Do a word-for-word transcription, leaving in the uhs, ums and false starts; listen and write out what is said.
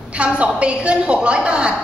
ทำสองปีขึ้น หกร้อย บาท